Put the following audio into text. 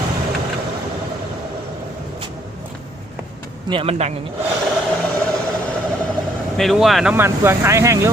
เนี่ยมันดังอย่างนี้ ไม่รู้ว่าน้ำมันเฟืองท้ายแห้งหรือ